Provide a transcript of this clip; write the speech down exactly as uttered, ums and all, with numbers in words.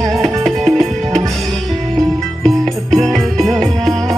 Tetelah.